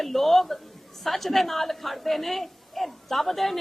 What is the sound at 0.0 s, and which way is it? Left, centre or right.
A man's voice, centre.